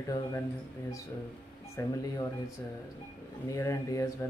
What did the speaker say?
When his family or his near and dears when.